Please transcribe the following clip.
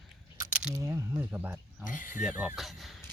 แม่งมือกระบาดเอาเลียดออก